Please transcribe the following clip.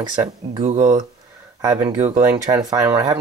Except Google. I've been Googling, trying to find one. I haven't